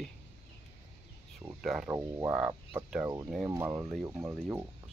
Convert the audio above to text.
Sudah ruwapet daunnya, meliuk-meliuk.